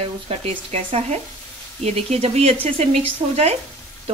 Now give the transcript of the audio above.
उसका टेस्ट कैसा है। ये देखिए, जब ये अच्छे से मिक्स हो जाए।